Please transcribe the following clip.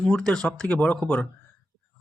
মুহূর্তের সবথেকে বড় খবর।